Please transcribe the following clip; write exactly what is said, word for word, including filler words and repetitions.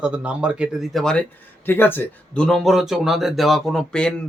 তাদের নাম্বার কেটে দিতে পারে, ঠিক আছে। দু নম্বর হচ্ছে ওনাদের দেওয়া কোনো পেন।